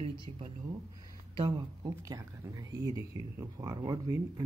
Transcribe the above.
Unreachable हो तब आपको क्या करना है। ये देखिए दोस्तों, फॉरवर्ड when.